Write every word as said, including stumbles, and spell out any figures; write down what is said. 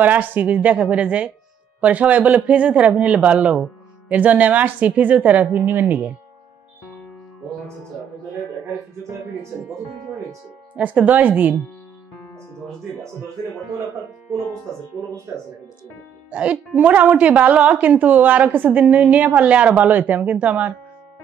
আসছি দেখা করে যাই, পরে সবাই বলে ফিজিওথেরাপি নিলে ভালো, এর জন্য আমি আসছি ফিজিওথেরাপি নিবেন নিয়ে। ও আচ্ছা আচ্ছা, আপনি তাহলে এখানে ফিজিওথেরাপি নিচ্ছেন, কতদিন ধরে নিচ্ছেন? আজকে দশ দিন। আজকে দশ দিন। আচ্ছা, দশ দিনে বর্তমানে আপনার কোন অবস্থা আছে, কোন অবস্থায় আছেন এখন বর্তমানে? এই মোটামুটি ভালো, কিন্তু আরো কিছুদিন নিয়ে পারলে আরো ভালো হইতাম, কিন্তু আমার।